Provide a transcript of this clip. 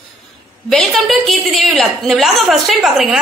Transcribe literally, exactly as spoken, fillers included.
Welcome to Keerthi Devi vlog. இந்த vlog first time பாக்குறீங்கன்னா.